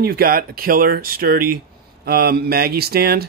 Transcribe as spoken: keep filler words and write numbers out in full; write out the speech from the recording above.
You've got a killer, sturdy um, Maggie stand.